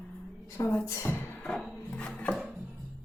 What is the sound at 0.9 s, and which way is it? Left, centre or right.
Speech, left.